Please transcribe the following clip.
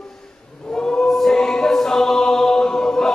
Sing a song.